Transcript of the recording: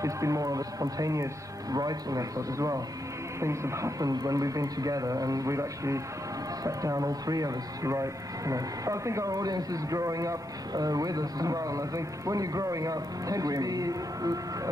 It's been more of a spontaneous writing effort as well. Things have happened when we've been together and we've actually sat down, all three of us, to write. I think our audience is growing up with us as well, and I think when you're growing up, you tend to be